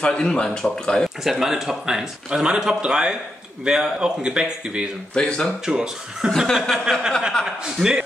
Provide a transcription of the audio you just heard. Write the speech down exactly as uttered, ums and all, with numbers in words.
Fall in meinen Top drei. Das ist halt meine Top eins. Also meine Top drei wäre auch ein Gebäck gewesen. Welches denn? Churros. Nee.